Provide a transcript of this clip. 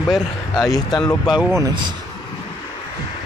Ver, ahí están los vagones.